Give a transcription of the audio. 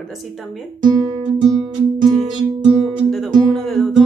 Así también. Sí, dedo 1, dedo 2.